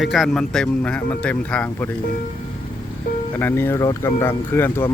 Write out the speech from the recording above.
กั้นมันเต็มนะฮะมันเต็มทางพอดี ขณะนี้รถกำลังเคลื่อนตัว